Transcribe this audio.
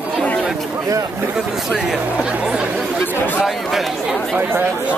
Yeah, good to see you. How you been? Hi, Pat.